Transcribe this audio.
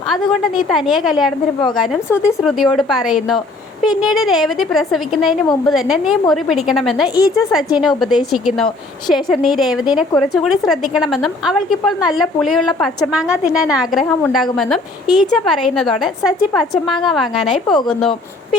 അതുകൊണ്ട് നീ തനിയെ കല്യാണത്തിന് പോകാനും ശ്രുതി ശ്രുതിയോട് പറയുന്നു. പിന്നീട് രേവതി പ്രസവിക്കുന്നതിന് മുമ്പ് തന്നെ നീ മുറി പിടിക്കണമെന്ന് ഈച്ച സച്ചിനെ ഉപദേശിക്കുന്നു. ശേഷം നീ രേവതിനെ കുറച്ചുകൂടി ശ്രദ്ധിക്കണമെന്നും അവൾക്കിപ്പോൾ നല്ല പുളിയുള്ള പച്ചമാങ്ങ തിന്നാൻ ആഗ്രഹമുണ്ടാകുമെന്നും ഈച്ച പറയുന്നതോടെ സച്ചി പച്ചമാങ്ങ വാങ്ങാനായി പോകുന്നു.